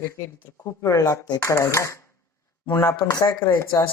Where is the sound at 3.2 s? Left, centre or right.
Left.